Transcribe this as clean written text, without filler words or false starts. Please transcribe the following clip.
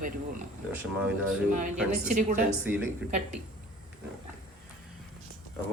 പരുവമാണ്. ദോശമാവിന്റെ ആ ഒരു ദോശമാവിന്റെ ഇച്ചിരി കൂടെ കൺസിസ്റ്റൻസിയിൽ കിട്ടും. കട്ടി. അപ്പോൾ.